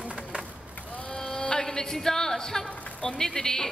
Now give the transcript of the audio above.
아, 근데 진짜 샵 언니들이.